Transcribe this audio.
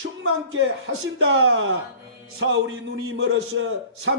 충만케 하신다. 사울이 눈이 멀어서.